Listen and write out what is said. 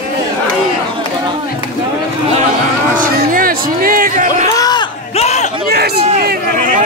死にゃしねえから。死にゃしねえから。